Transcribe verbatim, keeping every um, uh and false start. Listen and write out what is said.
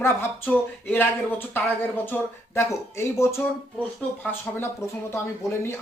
তোমরা ভাবছো এর আগের বছর, তার আগের বছর, দেখো এই বছর প্রশ্ন ফাঁস হবে না। প্রথমত আমি বলে নিই।